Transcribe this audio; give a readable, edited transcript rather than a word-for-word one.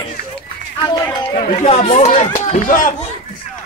Good job, Logan. Who's up?